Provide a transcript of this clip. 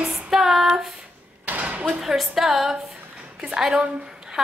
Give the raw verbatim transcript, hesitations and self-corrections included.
Stuff with her stuff because I don't.